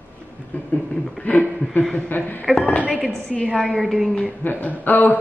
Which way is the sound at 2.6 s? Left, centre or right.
Left.